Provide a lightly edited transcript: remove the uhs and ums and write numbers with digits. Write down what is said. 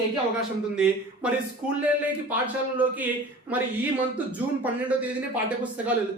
అవకాశం ఉంటుంది. మరి స్కూళ్ళలోకి, పాఠశాలలోకి మరి ఈ మంత్ జూన్ 12వ తేదీనే పాఠ్యపుస్తకాలు.